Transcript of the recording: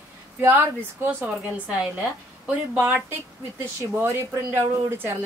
Pure viscous ഓർഗൻസായിൽ ഒരു batik വിത്ത് shibori പ്രിന്റോടുകൂടി ചേർന്ന്.